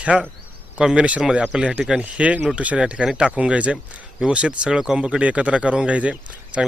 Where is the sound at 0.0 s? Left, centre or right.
Right.